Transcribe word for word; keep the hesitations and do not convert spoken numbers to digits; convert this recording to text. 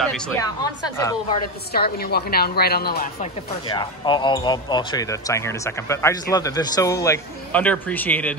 Obviously. Yeah, on Sunset Uh, Boulevard at the start when you're walking down right on the left, like the first shop. Yeah, I'll, I'll, I'll, I'll show you the sign here in a second. But I just love that they're so like underappreciated.